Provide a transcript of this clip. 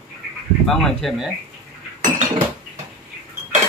ပန်းဝိုင်ထည့်မယ်။